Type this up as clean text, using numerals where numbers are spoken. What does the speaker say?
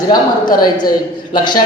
अजरामर करायचंय. लक्षात.